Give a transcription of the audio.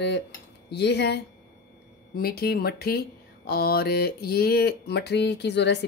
ये है मीठी मट्ठी, और ये मठरी की जो रेसिपी।